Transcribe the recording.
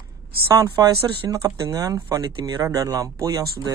Sun visor sini lengkap dengan vanity mirror dan lampu yang sudah